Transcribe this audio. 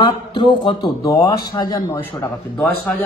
মাত্র কত? 10,900 টাকা। 10,000।